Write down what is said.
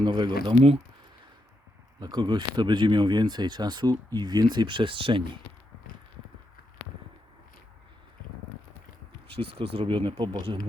Nowego domu. Dla kogoś, kto będzie miał więcej czasu i więcej przestrzeni. Wszystko zrobione po Bożemu.